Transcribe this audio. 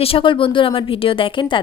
যে সকল বন্ধুরা আমার ভিডিও দেখেন।